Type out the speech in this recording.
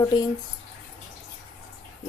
Proteins.